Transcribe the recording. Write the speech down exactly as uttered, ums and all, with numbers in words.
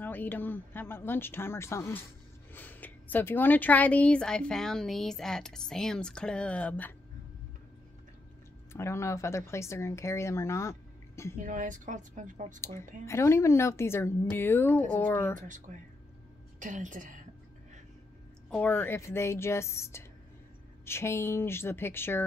I'll eat them at my lunchtime or something. So if you want to try these, I found these at Sam's Club. I don't know if other places are going to carry them or not. You know why it's called SpongeBob SquarePants? I don't even know if these are new or... Are square. Or if they just changed the picture.